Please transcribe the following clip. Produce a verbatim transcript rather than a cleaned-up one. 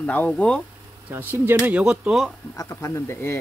나오고, 자, 심지어는 이것도 아까 봤는데, 예.